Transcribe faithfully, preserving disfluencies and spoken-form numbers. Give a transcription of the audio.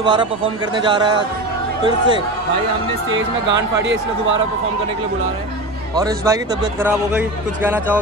दोबारा परफॉर्म करने जा रहा है फिर से। भाई हमने स्टेज में गांड फाड़ी है, इसलिए दोबारा परफॉर्म करने के लिए बुला रहे हैं। और इस भाई की तबीयत खराब हो गई, कुछ कहना चाहो?